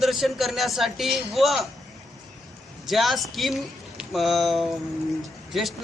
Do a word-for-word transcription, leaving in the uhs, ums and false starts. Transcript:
दर्शन करण्यासाठी व ज्या स्कीम ज्येष्ठ.